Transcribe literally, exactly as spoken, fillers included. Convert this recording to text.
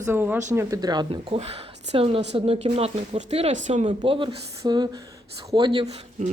Зауваження підряднику. Це у нас однокімнатна квартира, сьомий поверх з сходів.